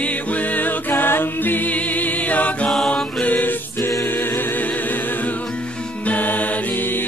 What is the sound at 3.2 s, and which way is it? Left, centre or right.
Music, left.